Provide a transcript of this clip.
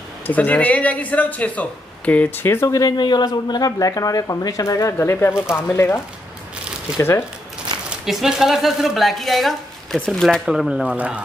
ठीक है sir. Range आएगी सिर्फ 600 के 600 की रेंज में ये वाला सूट मिलेगा। Black and white का कॉम्बिनेशन रहेगा, गले पे आपको काम मिलेगा। ठीक है सर। इसमें कलर सर सिर्फ ब्लैक ही आएगा। सिर्फ ब्लैक कलर मिलने वाला है।